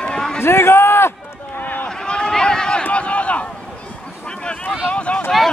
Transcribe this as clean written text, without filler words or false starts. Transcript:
15。